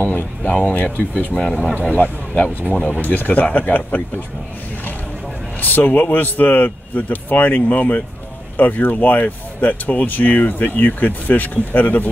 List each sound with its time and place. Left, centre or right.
0.0 s speech: left
0.9 s speech: right
1.3 s speech: left
1.8 s speech: left
5.6 s speech: left